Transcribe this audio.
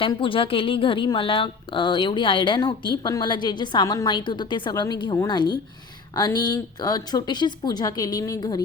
Time पूजा केली घरी. मला एवढी आयडिया नव्हती, पण मला जे जे सामान माहीत होतं ते सगळं मी घेऊन आली आणि छोटीशीच पूजा केली मी घरी.